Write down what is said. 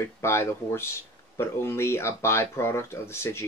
by the horse, but only a byproduct of the situation.